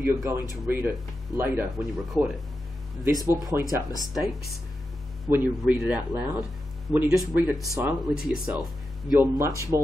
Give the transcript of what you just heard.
You're going to read it later when you record it. This will point out mistakes when you read it out loud. When you just read it silently to yourself, you're much more